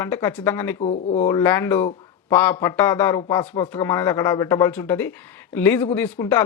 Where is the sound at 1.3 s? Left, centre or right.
Centre.